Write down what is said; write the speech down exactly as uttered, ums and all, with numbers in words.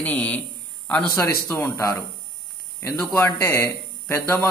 అనుసరిస్తూ ఉంటారు. ఎందుకు అంటే పెద్ద.